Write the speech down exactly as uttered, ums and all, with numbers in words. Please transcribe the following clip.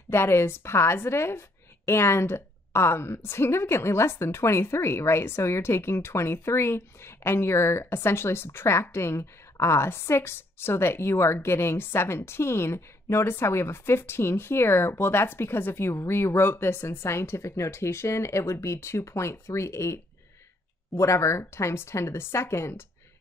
That is positive and um, significantly less than twenty-three, right? So you're taking twenty-three and you're essentially subtracting uh, six so that you are getting seventeen. Notice how we have a fifteen here. Well, that's because if you rewrote this in scientific notation, it would be two point three eight whatever times ten to the second.